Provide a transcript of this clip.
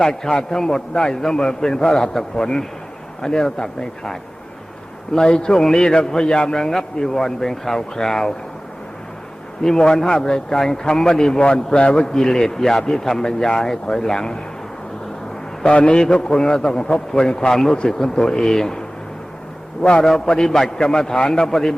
ตัดขาดทั้งหมดได้เสมอเป็นพระอรหัตผล อันนี้เราตัดไม่ขาด ในช่วงนี้เราพยายามระงับนิวรณ์เป็นคราวๆนิวรณ์ห้ารายการคำว่านิวรณ์แปลว่ากิเลสหยาบที่ทำปัญญาให้ถอยหลัง ตอนนี้ทุกคนก็ต้องทบทวนความรู้สึกของตัวเอง ว่าเราปฏิบัติกรรมฐานเราปฏิ